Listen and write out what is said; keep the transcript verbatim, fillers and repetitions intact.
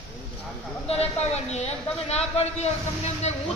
પંદર એકાવન ની એમ તમે ના પાડી દો, તમને એમ થાય હું.